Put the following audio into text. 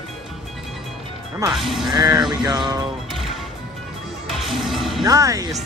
Come on. There we go. Nice.